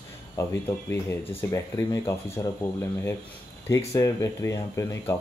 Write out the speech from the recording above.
अभी तक भी है। जैसे बैटरी में काफ़ी सारा प्रॉब्लम है, ठीक से बैटरी यहाँ पे नहीं।